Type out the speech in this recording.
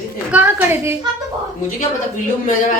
कहाँ खड़े थे? मुझे क्या पता, वीडियो में।